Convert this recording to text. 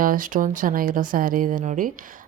ಅಷ್ಟೊಂದು ಚೆನ್ನಾಗಿರೋ ಸ್ಯಾರಿ ಇದೆ ನೋಡಿ.